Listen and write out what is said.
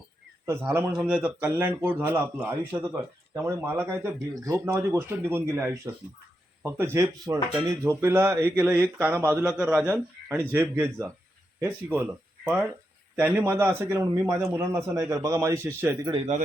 तर झालं म्हणून समजायचं, कल्याण कोट झालं आपलं आयुष्याचं. त्यामुळे मला काय ते झोप नावाची गोष्टच निघून गेली आयुष्यातून. फक्त झेप सोड. त्यांनी झोपेला हे केलं, एक काना बाजूला कर राजन आणि झेप घेत जा, हेच शिकवलं. पण त्यांनी माझं असं केलं म्हणून मी माझ्या मुलांना असं नाही करत. बघा, माझी शिष्य आहे तिकडे दादा.